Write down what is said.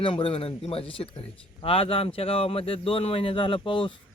नम्र विनंती माझी शेतकऱ्याची. आज आमच्या गावामध्ये 2 महिने झाला पाऊस.